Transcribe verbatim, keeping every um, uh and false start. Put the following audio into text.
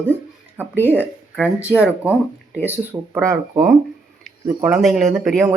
அப்படியே க்ரன்ச்சியாக இருக்கும், டேஸ்ட்டு சூப்பராக இருக்கும். இது குழந்தைங்கலேருந்து பெரியவங்க.